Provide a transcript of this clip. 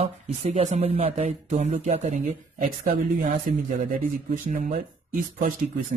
इससे क्या समझ में आता है, तो हम लोग क्या करेंगे, x का वैल्यू यहाँ से मिल जाएगा, that is equation number इस फर्स्ट इक्वेशन।